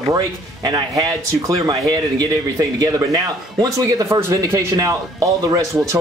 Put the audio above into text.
Break, and I had to clear my head and get everything together. But now, once we get the first Vindication out, all the rest will